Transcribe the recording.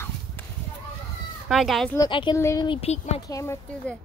Alright guys, look, I can literally peek my camera through the